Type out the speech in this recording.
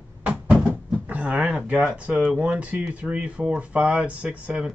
All right, I've got 1, 2, 3, 4, 5, 6, 7,